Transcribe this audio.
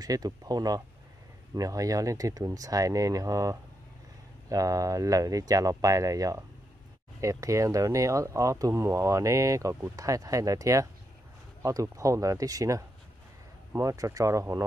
Sẽ tụ phô nó nè họ do lên thì tuần xài nè nè họ lỡ đi cha lọ bài lại vậy để khi đó nè ở tụ mùa nè có cụ thay thay đó thế ở tụ phô đó tí xí nè mà cho cho nó.